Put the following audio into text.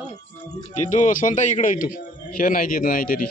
दिदू सोनता इकडं तू शे नाही देत नाही तरी.